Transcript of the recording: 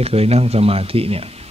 เคยนั่งสมาธิเนี่ย